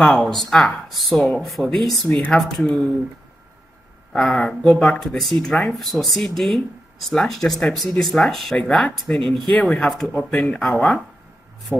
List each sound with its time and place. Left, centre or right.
0.0 s speech: centre
2.0 s speech: left
2.3 s speech: centre
4.1 s speech: centre
8.5 s speech: centre
11.7 s speech: right